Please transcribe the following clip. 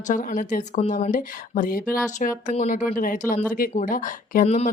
అనేది తెలుసుకుందామండి. మరి ఏపీ రాష్ట్ర వ్యాప్తంగా ఉన్నటువంటి రైతులందరికీ కూడా కేంద్రం.